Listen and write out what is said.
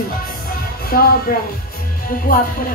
Sobrang gugwapo ng